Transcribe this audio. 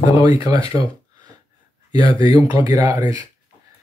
They lower your cholesterol. Yeah, they unclog your arteries.